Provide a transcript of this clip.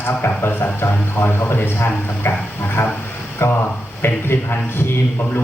ครับกับบริษัทจอห์นคอยคอร์ปอเรชั่นจำกัดนะครับ ก็เป็นผลิตภัณฑ์ครีมบำรุง